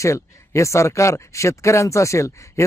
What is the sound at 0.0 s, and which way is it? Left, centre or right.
Speech, left.